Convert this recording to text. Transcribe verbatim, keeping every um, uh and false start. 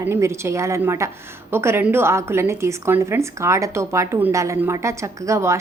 మీరు చేయాలన్నమాట. ఒక రెండు ఆకులన్నీ తీసుకోండి ఫ్రెండ్స్, కాడతో పాటు ఉండాలన్నమాట. చక్కగా వాష్.